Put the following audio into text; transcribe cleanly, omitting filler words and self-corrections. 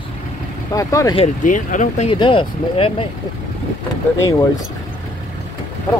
I thought it had a dent. I don't think it does. But anyways, I don't